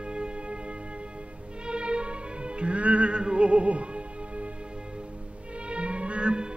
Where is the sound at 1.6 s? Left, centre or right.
Right.